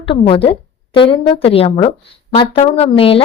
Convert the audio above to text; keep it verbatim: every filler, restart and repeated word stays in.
போது தெரிந்தோ தெரியாமலோ மற்றவங்க மேல.